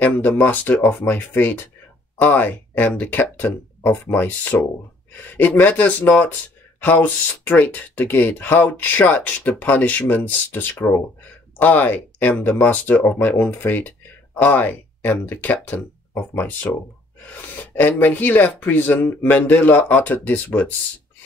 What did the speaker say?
am the master of my fate. I am the captain of my soul. It matters not how strait the gate, how charged the punishments the scroll. I am the master of my own fate. I am the captain of my soul. And when he left prison, Mandela uttered these words.